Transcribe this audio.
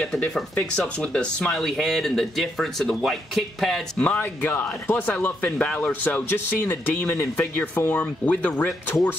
Got the different fix-ups with the smiley head and the difference of the white kick pads. My God. Plus, I love Finn Balor, so just seeing the Demon in figure form with the ripped torso.